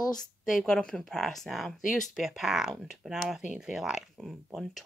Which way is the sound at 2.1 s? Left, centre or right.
Centre.